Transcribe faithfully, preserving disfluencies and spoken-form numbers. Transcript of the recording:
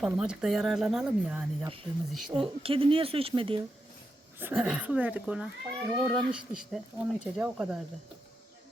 Yapalım, azıcık da yararlanalım yani yaptığımız işte. O kedi niye su içmedi ya? Su, su verdik ona. E oradan içti işte. Onun içeceği o kadardı.